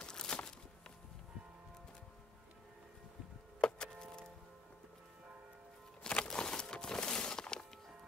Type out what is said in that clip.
(no speech)